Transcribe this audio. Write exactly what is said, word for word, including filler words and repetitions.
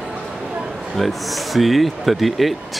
Let's see, thirty-eight.